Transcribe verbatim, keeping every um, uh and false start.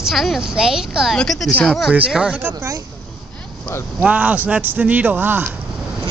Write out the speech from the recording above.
Time to police car. Look at the You see a police tower up there. car? Look up, right? Wow, so that's the needle, huh?